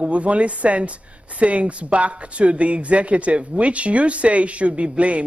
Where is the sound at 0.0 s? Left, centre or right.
Right.